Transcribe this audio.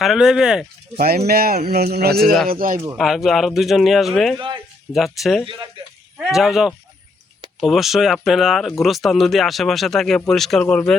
আরে লইবে। আচ্ছা, যা। আর আরো দুজন নিয়ে আসবে, যাচ্ছে। যাও যাও। অবশ্যই আপনারা গোরস্থান যদি আশেপাশে থাকে পরিষ্কার করবেন।